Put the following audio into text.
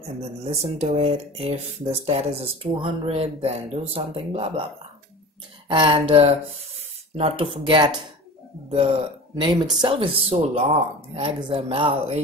And then listen to it. If the status is 200, then do something, blah, blah, blah. And not to forget, the name itself is so long, XMLHttpRequest.